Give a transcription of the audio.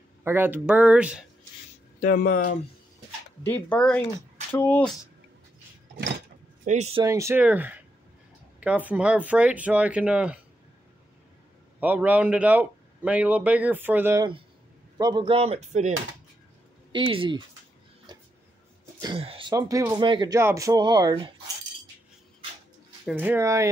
I got the burrs, them deburring tools. These things here got from Harbor Freight, so I can I'll round it out, make it a little bigger for the rubber grommet to fit in. Easy. Some people make a job so hard, and here I